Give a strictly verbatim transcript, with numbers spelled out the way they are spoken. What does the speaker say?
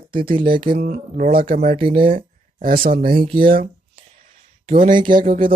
थी, लेकिन लोढ़ा कमेटी ने ऐसा नहीं किया। क्यों नहीं किया? क्योंकि।